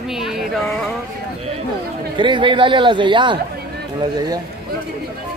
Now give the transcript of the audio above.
Mira. Cris, ve y dale a las de allá. A las de allá.